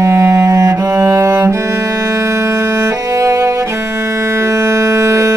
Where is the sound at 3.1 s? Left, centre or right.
Right.